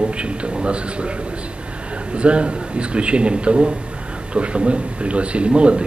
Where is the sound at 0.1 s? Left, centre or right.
Right.